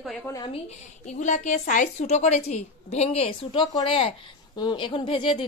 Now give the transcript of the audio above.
এখন আমি এগুলাকে সাইজ ছোটো করেছি, ভেঙে ছোটো করে এখন ভেজে দিই।